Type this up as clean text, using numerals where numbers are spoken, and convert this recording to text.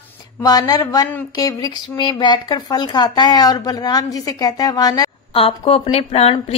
वानर वन के वृक्ष में बैठकर फल खाता है और बलराम जी से कहता है, वानर आपको अपने प्राण प्रिय।